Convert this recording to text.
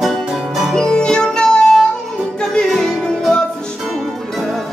Eu não caminho às escuras.